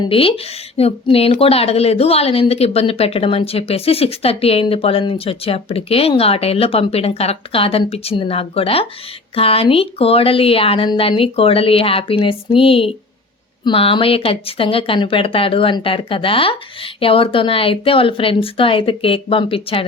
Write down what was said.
నేను కూడా అడగలేదు, వాళ్ళని ఎందుకు ఇబ్బంది పెట్టడం అని చెప్పేసి. 6:30 అయింది పొలం నుంచి వచ్చేప్పటికే. ఇంకా ఆ టైంలో పంపించడం కరెక్ట్ కాదనిపించింది నాకు కూడా. కానీ కోడలి ఆనందాన్ని, కోడలి హ్యాపీనెస్ని మామయ్య ఖచ్చితంగా కనిపెడతాడు అంటారు కదా. ఎవరితోనో అయితే వాళ్ళ ఫ్రెండ్స్తో అయితే కేక్ పంపించాడు.